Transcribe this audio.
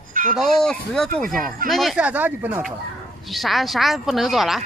做到4月中旬，那你山楂就不能做了。啥不能做了？